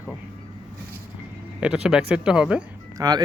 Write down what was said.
এটা হচ্ছে ব্যাক সাইডটা হবে। আর।